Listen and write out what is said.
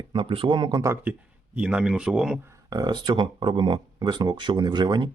На плюсовому контакті і на мінусовому. З цього робимо висновок, що вони вживані.